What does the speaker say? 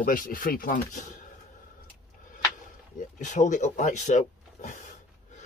Basically three plants. Yeah, just hold it up like so.